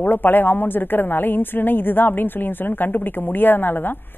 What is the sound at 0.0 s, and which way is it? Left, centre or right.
A woman's voice, left.